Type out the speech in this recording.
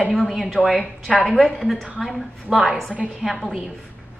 Genuinely enjoy chatting with, and the time flies. Like, I can't believe